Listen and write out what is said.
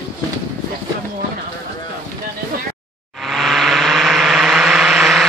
Yes, I'm warm enough. Let's go. You got in there?